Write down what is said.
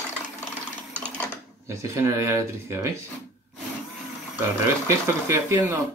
Y así generaría electricidad, ¿veis? Pero al revés que esto que estoy haciendo.